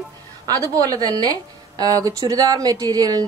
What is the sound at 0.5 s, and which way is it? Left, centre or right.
A woman's voice, right.